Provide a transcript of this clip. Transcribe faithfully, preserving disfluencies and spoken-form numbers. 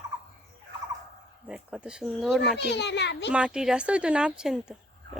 দেখ কত সুন্দর মাটির মাটির রাস্তা, ওই তো নামছেন তো।